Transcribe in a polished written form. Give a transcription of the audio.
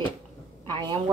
I am.